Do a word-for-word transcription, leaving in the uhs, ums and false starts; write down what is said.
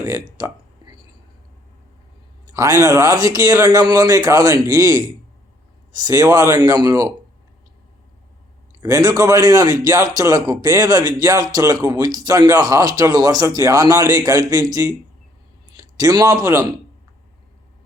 వేత్త. ఆయన రాజకీయ రంగంలోనే కాదండి, సేవా రంగంలో వెనుకబడిన విద్యార్థులకు, పేద విద్యార్థులకు ఉచితంగా హాస్టల్ వసతి ఆనాడే కల్పించి తిమ్మాపురం.